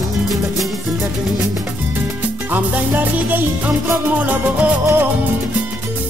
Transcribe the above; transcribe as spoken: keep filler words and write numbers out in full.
Lu la indi ci mbedd mi? Am dañ la liggéey, am drogue moo la boom.